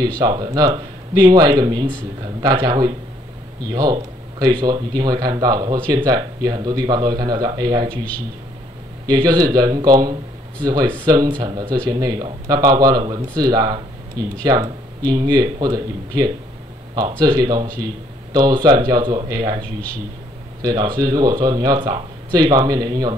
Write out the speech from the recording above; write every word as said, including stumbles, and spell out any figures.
绍的。那另外一个名词，可能大家会以后可以说一定会看到的，或现在也很多地方都会看到，叫 A I G C，也就是人工智慧生成的这些内容。那包括了文字啦、影像、音乐或者影片，好，这些东西都算叫做 A I G C。所以老师如果说你要找这一方面的应用。